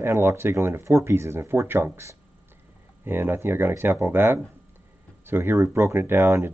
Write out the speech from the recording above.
Analog signal into four pieces and four chunks. And I think I got an example of that. So here we've broken it down.